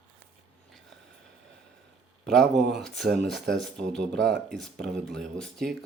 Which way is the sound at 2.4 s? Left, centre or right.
Right.